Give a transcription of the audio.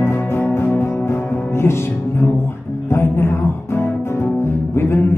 You should know by now. We've been